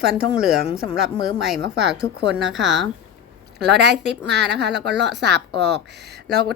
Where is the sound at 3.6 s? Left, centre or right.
Right.